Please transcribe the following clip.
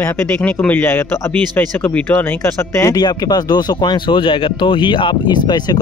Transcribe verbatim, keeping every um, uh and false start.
यहाँ पे देखने को मिल जाएगा। तो अभी इस पैसे को विड्रॉ नहीं कर सकते हैं। यदि आपके पास दो सौ कॉइन्स हो जाएगा तो ही आप इस पैसे को।